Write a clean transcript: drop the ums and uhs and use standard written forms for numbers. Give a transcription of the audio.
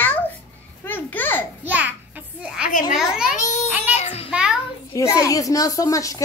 Real good. Yeah. I smell it, and it smells good. You say you smell so much.